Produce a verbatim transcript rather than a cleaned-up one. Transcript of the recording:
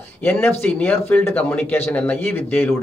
N F C, near field communication എന്ന ഈ വിദ്യയിലൂടെ.